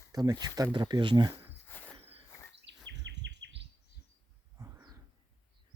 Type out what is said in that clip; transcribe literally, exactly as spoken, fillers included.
Tam jakiś ptak drapieżny.